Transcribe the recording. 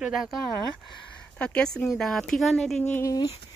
로다가 바뀌었습니다. 비가 내리니.